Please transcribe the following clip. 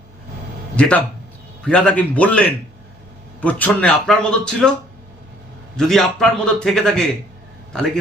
যেটা ফিরহাদ হাকিম বললেন, প্রচ্ছন্নে আপনার মদত ছিল? যদি আপনার মদত থেকে থাকে তাহলে কি